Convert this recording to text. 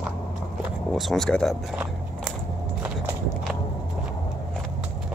Oh, this one's got that.